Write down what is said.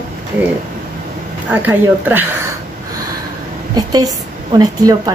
Acá hay otra. Este es un estilo.